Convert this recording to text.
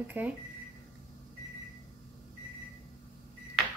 Okay.